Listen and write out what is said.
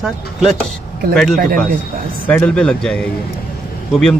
साथ clutch pedal के पास, pedal पे लग जाएगा ये, वो भी हम।